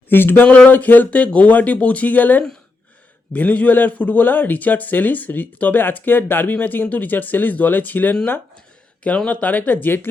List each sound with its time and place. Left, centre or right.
0.1 s speech: left
0.4 s a man's voice: centre
9.0 s a man's voice: centre